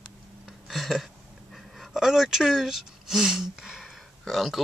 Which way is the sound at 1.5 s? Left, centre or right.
Centre.